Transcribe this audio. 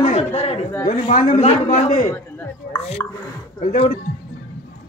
गोनी बांधे, मशीन बांधे।